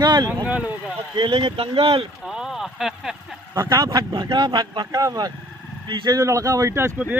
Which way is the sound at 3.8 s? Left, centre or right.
Right.